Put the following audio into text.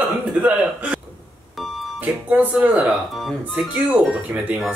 なんでだよ。結婚するなら石油王と決めていま